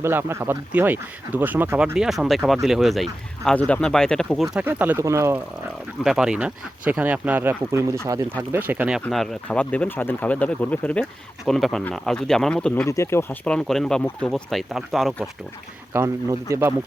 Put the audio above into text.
বেলা আপনার খাবার দিতে হয়, দুপুর সময় খাবার দিয়ে আর সন্ধ্যায় খাবার দিলে হয়ে যায়। আর যদি আপনার বাড়িতে একটা পুকুর থাকে তাহলে তো কোনো ব্যাপারই না, সেখানে আপনার পুকুরের মধ্যে সারাদিন থাকবে, সেখানে আপনার খাবার দেবেন, সারাদিন খাবার দাবে, ঘুরবে ফিরবে, কোনো ব্যাপার না। আর যদি আমার মতো নদীতে কেউ হাঁস পালন করেন বা মুক্ত অবস্থায়, তার তো আরও কষ্ট, কারণ নদীতে বা মুক্ত।